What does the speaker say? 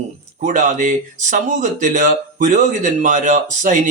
കൂടാതെ സമൂഹത്തില് പുരോഹിതന്മാര്, സൈനികർ.